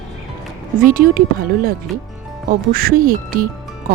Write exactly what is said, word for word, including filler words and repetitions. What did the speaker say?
ভিডিওটি ভালো লাগলে অবশ্যই একটি।